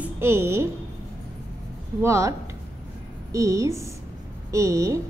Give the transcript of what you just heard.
What is a